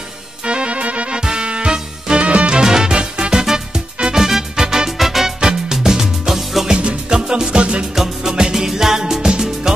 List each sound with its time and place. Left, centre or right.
0.5 s music: right
2.5 s music: centre
5.4 s music: centre
7.9 s music: centre